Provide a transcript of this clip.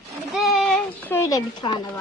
Bir de şöyle bir tane var.